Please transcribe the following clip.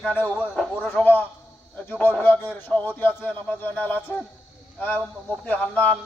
এখানে পৌরসভা যুব বিভাগের সভাপতি আছেন, আমরা জয়নাল আছেন, মুফতি হান্নান।